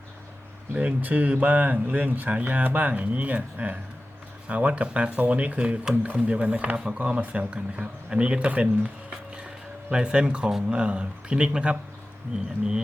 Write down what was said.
เรื่องชื่อบ้าง เรื่องฉายาบ้างอย่างนี้ไง อาวัดกับตาโตนี่คือคนคนเดียวกันนะครับเขาก็เอามาแซวกันนะครับ อันนี้ก็จะเป็น ลายเส้นของพี่นิกนะครับนี่อันนี้